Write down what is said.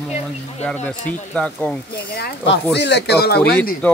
Verdecita con Así le quedó la Wendy.